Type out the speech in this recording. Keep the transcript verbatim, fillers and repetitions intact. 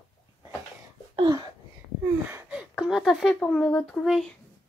Oh. Comment t'as fait pour me retrouver?